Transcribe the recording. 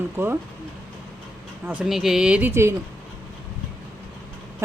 అనుకో, అసలు నీకు ఏది చేయను.